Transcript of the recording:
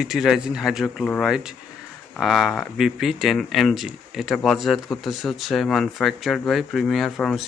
Cetirizine hydrochloride BP 10 mg। এটা বাজারজাত করতেছে হচ্ছে manufactured by premier.